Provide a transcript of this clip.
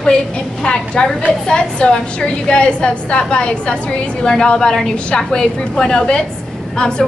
Shockwave Impact driver bit set. So I'm sure you guys have stopped by Accessoreez. You learned all about our new Shockwave 3.0 bits. So